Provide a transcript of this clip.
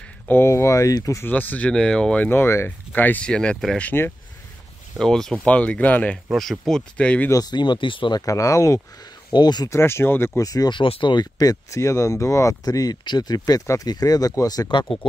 Ovaj, tu su zasađene nove kajsije, ne trešnje. Ovde smo palili grane prošli put, te video imate isto na kanalu. Ovo su trešnje ovde koje su još ostalo ih 5, 1, 2, 3, 4, 5 kratkih reda koja se kako ko